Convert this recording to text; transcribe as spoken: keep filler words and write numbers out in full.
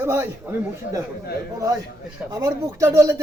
ভাই আমি মুর্শিদা করছি। ও ভাই, আমার বুকটা ডলে।